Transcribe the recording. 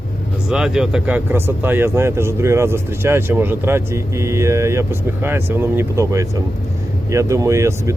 Ззаді отака красота, я, знаєте, вже другий раз зустрічаю, чи може третій, і я посміхаюся, воно мені подобається. Я думаю, я собі.